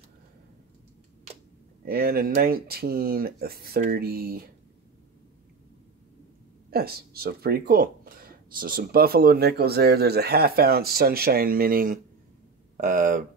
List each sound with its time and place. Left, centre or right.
1.9 s speech: right
6.7 s speech: right